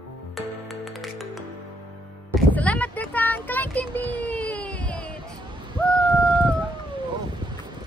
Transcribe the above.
Selamat datang Kelingking Beach. Woo!